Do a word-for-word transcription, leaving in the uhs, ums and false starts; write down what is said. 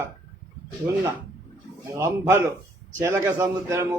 ఉన్న రంభలు చిలక సముద్రము.